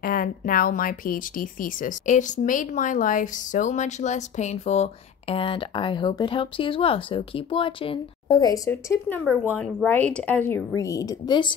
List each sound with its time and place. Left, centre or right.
0.0 s speech: left; by 11.5 s centre